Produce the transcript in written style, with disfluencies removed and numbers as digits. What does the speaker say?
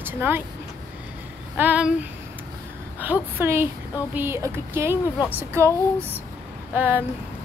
Tonight. Hopefully it'll be a good game with lots of goals.